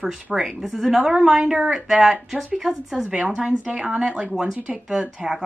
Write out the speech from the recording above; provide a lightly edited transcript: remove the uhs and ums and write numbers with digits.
For spring. This is another reminder that just because it says Valentine's Day on it, like once you take the tag